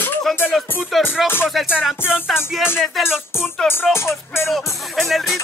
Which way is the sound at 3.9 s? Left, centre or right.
Left.